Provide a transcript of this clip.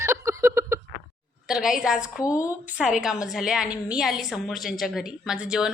तर गाईज, आज खूप सारे कामं झाले आणि मी आली समोरच्यांच्या घरी. माझं जेवण.